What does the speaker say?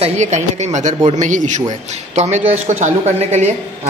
सही है, कहीं ना कहीं मदरबोर्ड में ही इशू है। तो हमें जो है इसको चालू करने के लिए